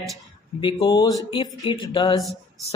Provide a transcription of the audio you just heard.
Because if it does,